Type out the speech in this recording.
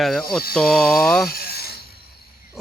Awˬ taw.